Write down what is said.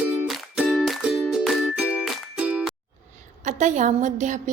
आता यामध्ये आपल्या.